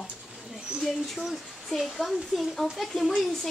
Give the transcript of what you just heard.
Il y a une chose, c'est comme si, en fait, les mots, ils